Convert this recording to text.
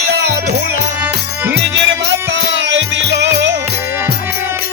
ধুলা নিজের মাথায় দিল।